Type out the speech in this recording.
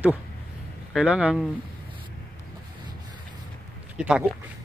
Ito, kailangan itago.